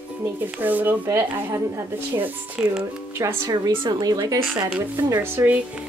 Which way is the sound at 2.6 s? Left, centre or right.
Centre.